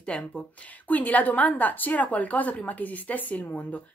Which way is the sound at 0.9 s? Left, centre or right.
Left.